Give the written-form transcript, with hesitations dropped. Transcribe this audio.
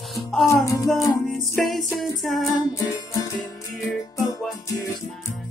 Are alone in space and time, with nothing here but what here's mine.